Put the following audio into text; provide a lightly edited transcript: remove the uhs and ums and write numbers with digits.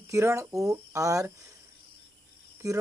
Kiran OR।